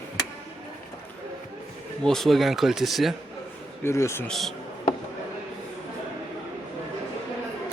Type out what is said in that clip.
Volkswagen kalitesi görüyorsunuz.